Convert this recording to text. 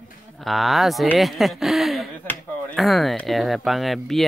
Ah, sí. Ese pan es mi favorito. Ese pan es bien.